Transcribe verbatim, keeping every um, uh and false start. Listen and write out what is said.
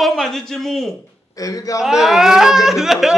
Omanyi kimu. Ebigambo ebyo by'oyogedde.